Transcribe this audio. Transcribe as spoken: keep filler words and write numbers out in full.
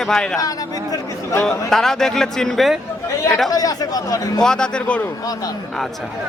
ভাইরা, তো তারাও দেখলে চিনবে। এটা ও দাঁতের গরু। আচ্ছা।